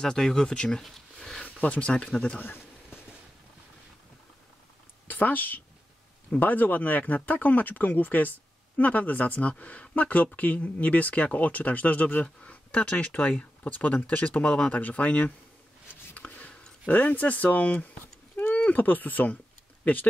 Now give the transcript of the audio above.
Zaraz do jej wrócimy. Popatrzmy sobie najpierw na detale. Twarz bardzo ładna, jak na taką maciupką główkę jest naprawdę zacna. Ma kropki niebieskie jako oczy, także też dobrze. Ta część tutaj pod spodem też jest pomalowana, także fajnie. Ręce są... po prostu są. Wiecie, to